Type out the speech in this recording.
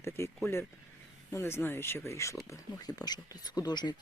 Такий колір, ну, не знаю, чи вийшло би. Ну, хіба що хтось художник.